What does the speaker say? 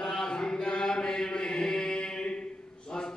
సంగమేమహే.